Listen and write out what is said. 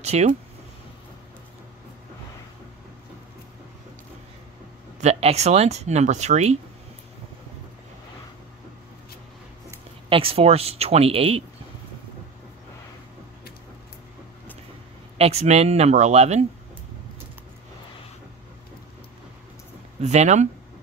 2. The Excellent, number 3. X-Force 28. X-Men number 11. Venom.